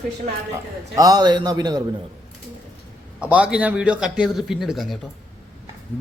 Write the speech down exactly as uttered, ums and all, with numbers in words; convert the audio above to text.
Fish marinate ചെയ്ത് വെച്ചേ. ആ, അതെ, എന്നാ വിനെഗർ, വിനെഗർ. ആ, ബാക്കി ഞാൻ വീഡിയോ കട്ട് ചെയ്തിട്ട് പിന്നെ എടുക്കാം കേട്ടോ.